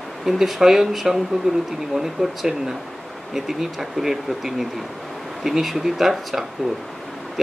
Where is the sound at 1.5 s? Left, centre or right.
Right.